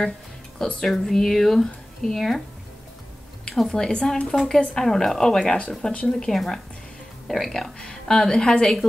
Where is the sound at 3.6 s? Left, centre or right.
Centre.